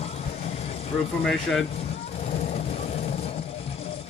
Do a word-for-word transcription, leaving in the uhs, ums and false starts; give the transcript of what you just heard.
Group formation.